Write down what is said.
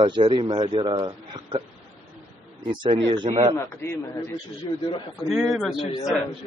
جريمة هذه، راه حق الإنسانية جماعة. قديمة قديمة هذه. قديمة هادشي بزاف.